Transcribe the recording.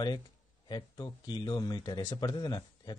और एक hecto kilometre ऐसे पढ़ते थे ना।